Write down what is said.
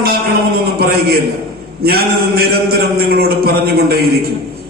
ഉണ്ടാക്കണമെന്നൊന്നും പറയുകയല്ല. ഞാനിത് നിരന്തരം നിങ്ങളോട് പറഞ്ഞുകൊണ്ടേയിരിക്കും.